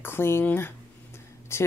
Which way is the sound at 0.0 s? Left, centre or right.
Left.